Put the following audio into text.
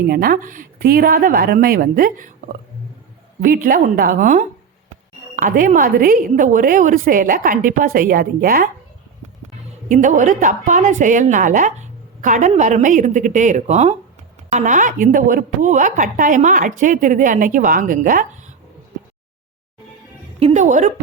தீராத வறுமை வந்து வீட்டில் உண்டாகும். அதே மாதிரி இந்த ஒரே ஒரு செயலை கண்டிப்பாக செய்யாதீங்க. இந்த ஒரு தப்பான செயல்னால கடன் வறுமை இருந்துக்கிட்டே இருக்கும். ஆனால் இந்த ஒரு பூவை கட்டாயமாக அட்சய திருதி அன்னைக்கு வாங்குங்க. இந்த ஒரு